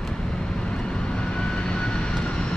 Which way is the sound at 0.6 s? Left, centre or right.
Left.